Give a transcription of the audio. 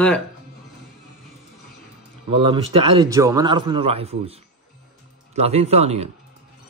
والله مشتعل الجو، ما نعرف منو راح يفوز. 30 ثانية.